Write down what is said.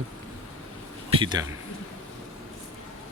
Piddan.